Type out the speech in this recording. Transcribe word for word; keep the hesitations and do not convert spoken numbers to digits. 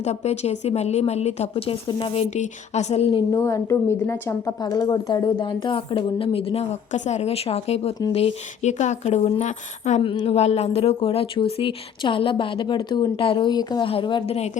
తప్పే చేసి మళ్ళీ మళ్ళీ తప్పు చేస్తున్నావేంటి అసలు నిన్ను అంటూ మిథున చంప పగలగొడతాడు. దాంతో అక్కడ ఉన్న మిథున ఒక్కసారిగా షాక్ అయిపోతుంది. ఇక అక్కడ ఉన్న వాళ్ళందరూ కూడా చూసి చాలా బాధపడుతూ ఉంటారు. ఇక హరివర్ధన్ అయితే.